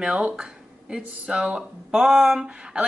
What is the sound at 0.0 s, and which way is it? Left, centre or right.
Speech, centre.